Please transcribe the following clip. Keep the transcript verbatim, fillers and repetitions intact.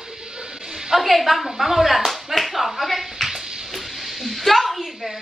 Ok, vamos, vamos a hablar. Let's talk, okay? Don't even.